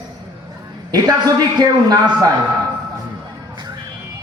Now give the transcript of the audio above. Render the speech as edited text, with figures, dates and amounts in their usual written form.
এটা যদি কেউ না চায়।